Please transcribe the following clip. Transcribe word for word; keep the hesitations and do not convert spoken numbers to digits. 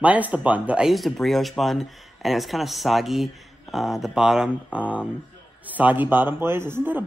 Minus the bun. I used a brioche bun, and it was kind of soggy, uh, the bottom. Um, soggy bottom, boys. Isn't that a